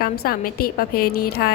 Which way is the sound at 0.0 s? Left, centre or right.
Left.